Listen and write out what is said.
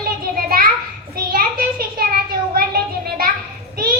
जिनेदार, स्त्रियांच्या शिक्षणाचे उघडले जिनेदार. ती.